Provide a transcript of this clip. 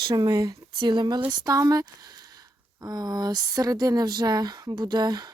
Цілими листами. З середини вже буде.